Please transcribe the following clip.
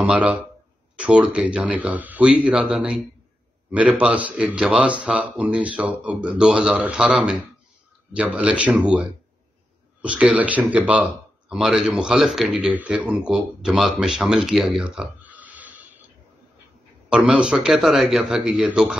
हमारा छोड़ के जाने का कोई इरादा नहीं। मेरे पास एक जवाज़ था 2018 में जब इलेक्शन हुआ है, उसके इलेक्शन के बाद हमारे जो मुखालिफ कैंडिडेट थे उनको जमात में शामिल किया गया था और मैं उस वक्त कहता रह गया था कि ये धोखा।